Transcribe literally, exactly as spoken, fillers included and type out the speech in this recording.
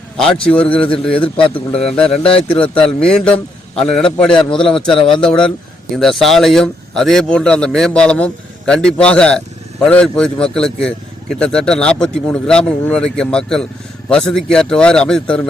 ஆட்சி வருகிறது என்று எதிர்பார்த்து கொண்டிருக்கின்ற ரெண்டாயிரத்தி இருபத்தாறு மீண்டும் அண்ணன் எடப்பாடியார் முதலமைச்சர் வந்தவுடன் இந்த சாலையும் அதே போன்று அந்த மேம்பாலமும் கண்டிப்பாக பழவேரி பகுதி மக்களுக்கு கிட்டத்தட்ட நாற்பத்தி மூணு கிராமங்கள் உள்ளடக்கிய மக்கள் வசதிக்கு ஏற்றவாறு அமைத்து தரும்.